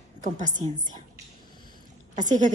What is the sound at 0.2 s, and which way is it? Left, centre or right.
Speech, right.